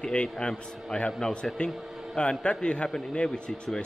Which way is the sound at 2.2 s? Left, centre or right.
Centre.